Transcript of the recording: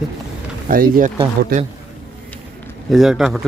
আর এই যে একটা হোটেল, এই যে একটা হোটেল।